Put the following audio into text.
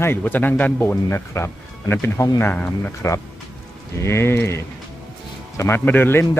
หรือว่าจะนั่งด้านบนนะครับ อันนั้นเป็นห้องน้ำนะครับ นี่ สามารถมาเดินเล่น